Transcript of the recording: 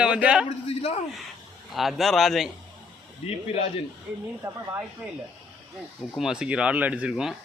வந்து அதான் ராஜன். டிபி ராஜன். மீன் தப்ப வாய்ப்பே இல்லை. உக்கு மாசிக்கு ராடில் அடிச்சிருக்கோம்.